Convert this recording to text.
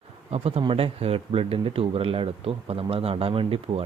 അപ്പോൾ നമ്മുടെ ഹേർട്ട് ബ്ലഡിന്റെ ട്യൂബറെല്ലാം എടുത്തു. അപ്പോൾ നമ്മളത് നടാൻ വേണ്ടി പോവാം.